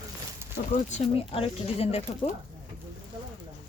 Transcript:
তারপর হচ্ছে আমি আরেকটা ডিজাইন দেখাবো।